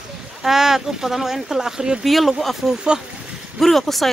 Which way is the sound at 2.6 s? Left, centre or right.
Centre.